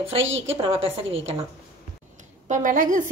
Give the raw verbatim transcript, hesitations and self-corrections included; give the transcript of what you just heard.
ஃப்ரைக்கு இப்போ நம்ம பெசரி வைக்கலாம். இப்போ மிளகு.